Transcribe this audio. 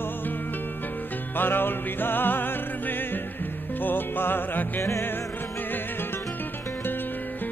Para olvidarme o para quererme.